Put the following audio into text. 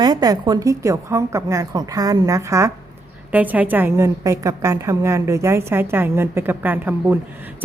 ม้แต่คนที่เกี่ยวข้องกับงานของท่านนะคะ ได้ใช้จ่ายเงินไปกับการทำงานหรือได้ใช้จ่ายเงินไปกับการทำบุญ